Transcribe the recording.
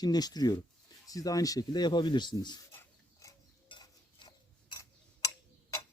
Keskinleştiriyorum. Siz de aynı şekilde yapabilirsiniz.